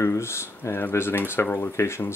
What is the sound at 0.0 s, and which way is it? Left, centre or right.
Speech, left.